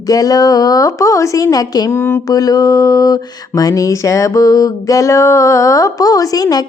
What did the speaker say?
బుగ్గలో పూసిన కెంపులు, మనీష బుగ్గలో పూసిన.